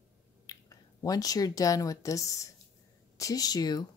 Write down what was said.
Once you're done with this tissue,